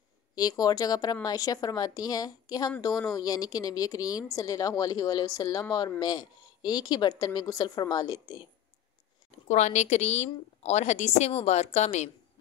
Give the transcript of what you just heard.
एक और जगह पर अम्मा आयशा फरमाती हैं कि हम दोनों यानी कि नबी करीम सल्लल्लाहु अलैहि वसल्लम और मैं एक ही बर्तन में गुस्ल फरमा लेते। कुरान करीम और हदीस मुबारका में।